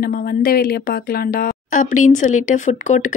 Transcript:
நம்ம வந்த வேலையை பார்க்கலாம்டா அப்படின்னு சொல்லிட்டு ஃபுட் கோர்ட்டுக்கு.